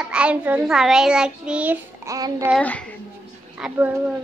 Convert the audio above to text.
I'm so sorry like this and I will.